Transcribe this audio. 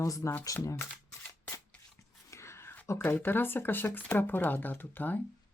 Znacznie. Ok, teraz jakaś ekstra porada tutaj.